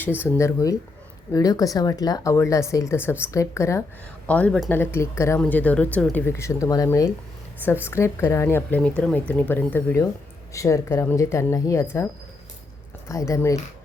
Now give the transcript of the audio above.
सुंदर होईल. व्हिडिओ कसा वाटला? आवडला असेल तर सबस्क्राईब करा, ऑल बटनाला क्लिक करा, म्हणजे दररोजचं नोटिफिकेशन तुम्हाला मिळेल. सबस्क्राईब करा आणि आपल्या मित्रमैत्रिणीपर्यंत व्हिडिओ शेअर करा, म्हणजे त्यांनाही याचा फायदा मिळेल.